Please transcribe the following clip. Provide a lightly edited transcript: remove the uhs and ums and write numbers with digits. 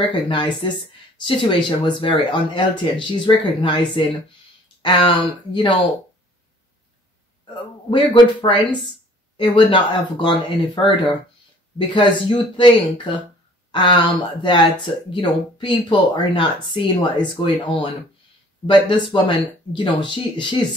Recognized this situation was very unhealthy, and she's recognizing, you know, we're good friends. It would not have gone any further because you think that, you know, people are not seeing what is going on. But this woman, you know, she's